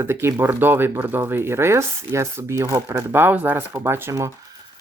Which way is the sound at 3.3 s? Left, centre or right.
Right.